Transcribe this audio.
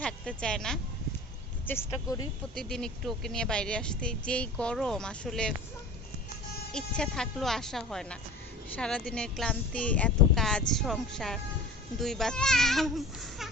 থাকতে চায় না। চেষ্টা করি প্রতিদিন একটু ওকে নিয়ে বাইরে আসতে। যেই গরম, আসলে ইচ্ছা থাকলেও আসা হয় না। সারাদিনের ক্লান্তি, এত কাজ, সংসার, দুই বাচ্চা।